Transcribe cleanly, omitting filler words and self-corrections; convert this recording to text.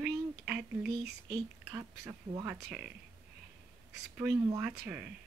Drink at least 8 cups of water. Spring water.